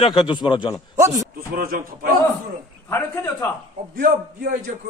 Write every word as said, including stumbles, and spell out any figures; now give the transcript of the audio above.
که دوست مراد جان. دوست مراد جان تا پای. فراد کدی تا. بیا بیا اینجا.